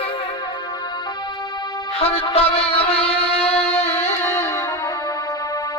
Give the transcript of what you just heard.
আরে তবে আমি।